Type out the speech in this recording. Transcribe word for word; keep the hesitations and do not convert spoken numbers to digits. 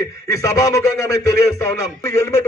ఈ సభాముఖంగా మేము తెలియజేస్తా ఉన్నాం. హెల్మెట్.